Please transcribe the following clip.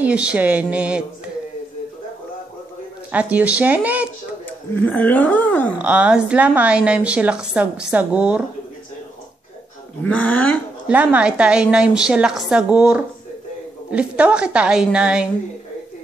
יושנת? את יושנת? לא. אז למה העיניים שלך סגור? מה? למה את העיניים שלך סגור? לפתוח את העיניים.